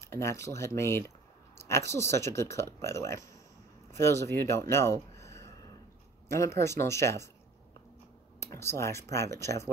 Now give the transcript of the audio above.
And Axel had made... Axel's such a good cook, by the way. For those of you who don't know, I'm a personal chef slash private chef.